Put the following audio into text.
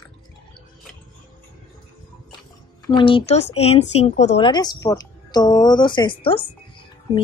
Moñitos en $5 por todos estos.